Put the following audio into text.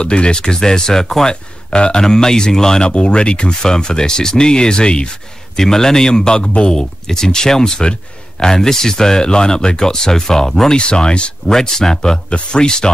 To do this because there's quite an amazing lineup already confirmed for this. It's New Year's Eve, the Millennium Bug Ball. It's in Chelmsford, and this is the lineup they've got so far. Ronnie Size, Red Snapper, the Freestyle.